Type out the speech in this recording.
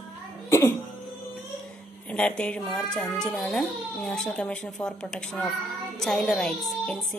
2007 March 5-നാണ് National Commission for Protection of Child Rights, NC.